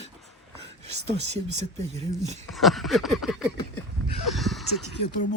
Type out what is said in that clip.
175 гривень. Це тільки.